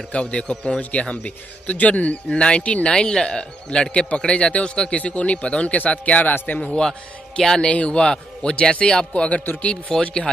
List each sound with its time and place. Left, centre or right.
0.1 s a man's voice: left